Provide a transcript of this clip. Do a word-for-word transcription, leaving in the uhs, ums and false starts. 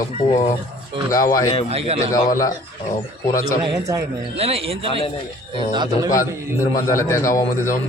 पो गाव आहे त्या गावाला अ, पुराचा नाही नाही, ह्यांचं नाही. अ, धोका निर्माण झाला. त्या गावामध्ये जाऊन.